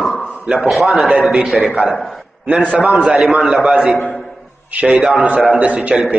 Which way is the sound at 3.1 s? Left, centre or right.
Centre.